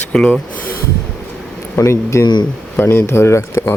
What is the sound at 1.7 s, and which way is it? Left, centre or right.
A man's voice, left.